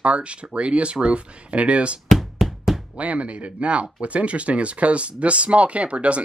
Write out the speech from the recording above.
Arched radius roof, and it is laminated. Now, what's interesting is because this small camper doesn't